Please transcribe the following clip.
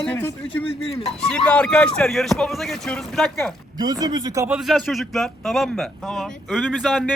Tut, üçümüz birimiz. Şimdi arkadaşlar yarışmamıza geçiyoruz. Bir dakika. Gözümüzü kapatacağız çocuklar. Tamam mı? Tamam. Önümüze anne.